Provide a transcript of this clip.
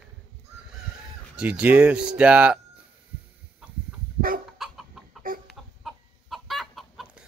Juju, stop.